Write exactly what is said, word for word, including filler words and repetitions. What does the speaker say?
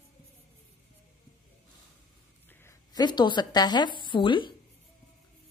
Fifth हो सकता है फुल।